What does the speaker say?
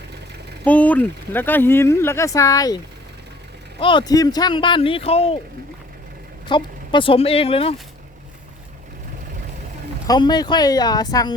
ปูน แล้วก็หิน แล้วก็ทราย โอ้ ทีมช่างบ้านนี้เขาผสมเองเลยเนาะ เขาไม่ค่อยสั่ง